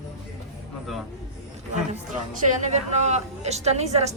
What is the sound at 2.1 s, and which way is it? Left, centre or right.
Speech, right.